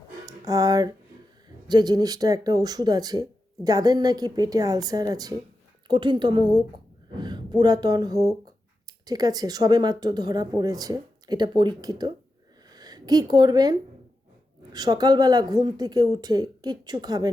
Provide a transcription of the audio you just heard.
আর যে জিনিসটা একটা ওষুধ আছে, যাদের নাকি পেটে আলসার আছে, কঠিনতম হোক, পুরাতন হোক, ঠিক আছে, সবেমাত্র ধরা পড়েছে, এটা পরীক্ষিত। কি করবেন? সকালবেলা ঘুম থেকে উঠে কিচ্ছু খাবেন।